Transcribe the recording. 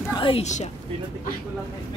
Ay, siya. Pinatikim ko lang eh.